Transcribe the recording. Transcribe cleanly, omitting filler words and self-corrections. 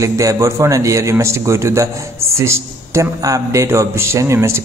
Click the about phone and here you must go to the system update option. You must